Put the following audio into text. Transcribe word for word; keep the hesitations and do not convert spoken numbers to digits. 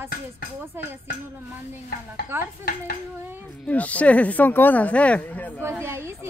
A su esposa y así no lo manden a la cárcel, me dijo ella. Sí, son cosas, eh. Pues de ahí sí.